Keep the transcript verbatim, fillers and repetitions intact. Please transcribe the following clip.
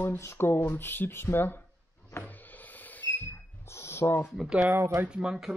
En skål chips mere. Så, men der er jo rigtig mange kalorier.